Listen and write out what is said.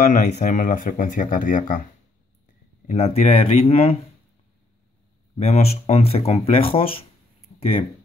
Analizaremos la frecuencia cardíaca. En la tira de ritmo vemos 11 complejos que